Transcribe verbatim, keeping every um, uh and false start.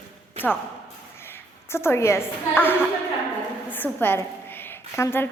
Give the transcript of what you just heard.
Co? Co to jest? Aha, super. Kantar.